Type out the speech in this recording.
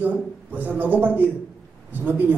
Puede ser no compartida, es una opinión.